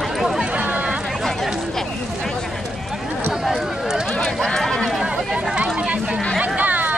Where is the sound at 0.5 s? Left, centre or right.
Right.